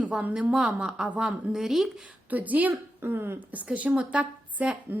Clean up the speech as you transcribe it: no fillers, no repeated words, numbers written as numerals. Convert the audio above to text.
Вам не мама, а вам не рік, тоді, скажімо так, це